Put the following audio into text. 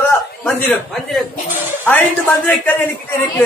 மந்திரம். 5 மந்திரங்கள் எனக்கு இருக்கிறது.